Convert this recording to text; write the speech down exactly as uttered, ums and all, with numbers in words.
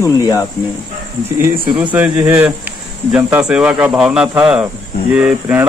चुन लिया आपने? जी, शुरू से जो है जनता सेवा का भावना था, ये प्रेरणा।